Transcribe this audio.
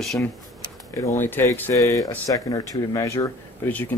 It only takes a second or two to measure, but as you can